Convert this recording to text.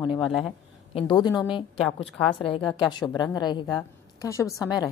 होने वाला है। इन 2 दिनों में क्या कुछ खास रहेगा, क्या शुभ रंग रहेगा, क्या शुभ समय रहेगा।